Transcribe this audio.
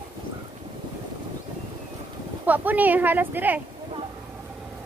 Wa po ni halas dire.